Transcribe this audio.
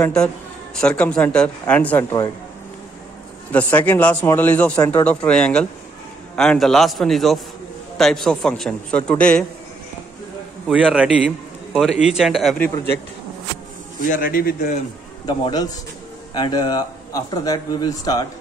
Center, circumcenter and centroid. The second last model is of centroid of triangle, and the last one is of types of function. So today we are ready for each and every project. We are ready with the models, and after that we will start.